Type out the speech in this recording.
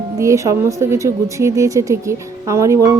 দিয়ে সমস্ত কিছু গুছিয়ে দিয়েছে ঠিকই, আমারই বরং।